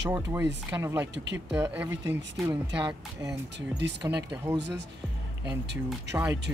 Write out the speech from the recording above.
Short way is kind of like to keep everything still intact and to disconnect the hoses and to try to